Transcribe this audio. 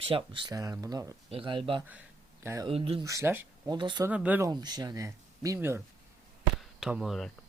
Bir şey yapmışlar yani buna galiba, yani öldürmüşler. Ondan sonra böyle olmuş yani. Bilmiyorum tam olarak.